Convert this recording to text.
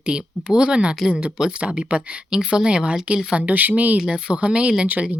பூர்வ நாட்டில் இருந்து போல் ஸ்தாபிப்பார். நீங்க சொல்லலாம், என் வாழ்க்கையில் சந்தோஷமே இல்லை, சுகமே இல்லைன்னு சொல்வீங்க.